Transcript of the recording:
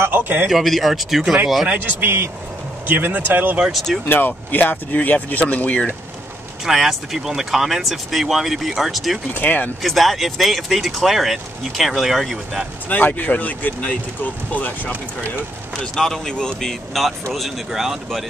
Okay. You want to be the Archduke of the vlog? Can I just be given the title of Archduke? No, you have to do something weird. Can I ask the people in the comments if they want me to be Archduke? You can. Because that if they declare it, you can't really argue with that. Tonight would be a really good night to go pull that shopping cart out, because not only will it be not frozen in the ground, but